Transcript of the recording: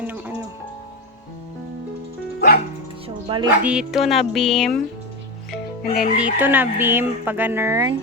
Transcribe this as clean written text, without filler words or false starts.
Ng ano. So, bali dito na beam. And then dito na beam, pag ganun.